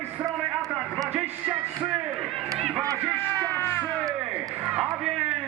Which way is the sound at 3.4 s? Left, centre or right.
Left.